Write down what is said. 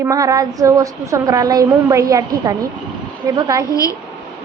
महाराज वस्तू संग्रहालय, मुंबई या ठिकाणी. हे बघा, ही.